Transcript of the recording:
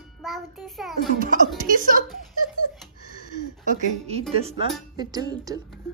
Bauti song. Bauti song. Okay, eat this now. Little, little.